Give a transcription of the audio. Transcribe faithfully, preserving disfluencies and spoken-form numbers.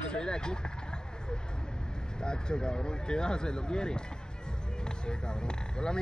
Soy de aquí. Tacho, cabrón. ¿Qué vas a hacer? ¿Lo quieres? No sé, cabrón. Hola, mi.